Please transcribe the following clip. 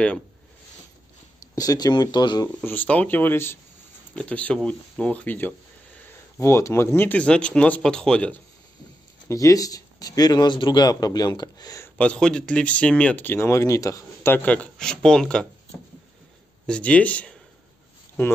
С этим мы тоже уже сталкивались. Это все будет в новых видео. Вот, магниты, значит, у нас подходят. Есть теперь у нас другая проблемка. Подходят ли все метки на магнитах? Так как шпонка здесь у нас.